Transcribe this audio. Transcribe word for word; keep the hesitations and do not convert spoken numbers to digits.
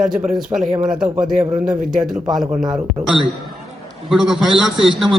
Principal Hemalatha, ఉపాధ్యాయ బృందం, విద్యార్థులు పాల్గొన్నారు. ఇప్పుడు ఒక ఫైవ్ లాక్స్ వేసినాం.